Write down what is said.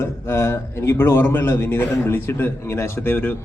എനിക്കിപ്പോഴും ഓർമ്മയുള്ളത് വിനീതേട്ടൻ വിളിച്ചിട്ട് ഇങ്ങനെ അശ്വത്തെ ഒരു